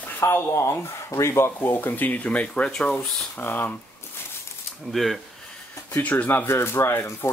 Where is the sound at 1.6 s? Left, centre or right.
Left; by 2.9 s centre.